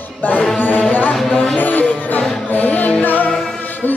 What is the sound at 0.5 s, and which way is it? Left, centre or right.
Music, left.